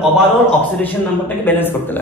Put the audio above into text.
Overall oxidation নাম্বারটাকে balance করতে লাগে।